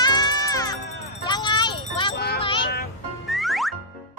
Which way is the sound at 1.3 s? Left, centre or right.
Centre.